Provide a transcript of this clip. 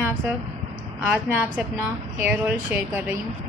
आप सब, आज मैं आपसे अपना hair oil share कर रही हूँ।